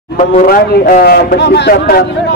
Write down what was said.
Mengurangi, menciptakan.